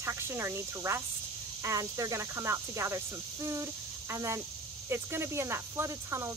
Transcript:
Protection or need to rest, and they're going to come out to gather some food, and then it's going to be in that flooded tunnel.